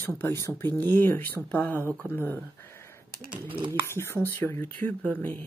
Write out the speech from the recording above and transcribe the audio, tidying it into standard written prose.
Ils sont peignés, ils sont pas comme les filles font sur YouTube, mais.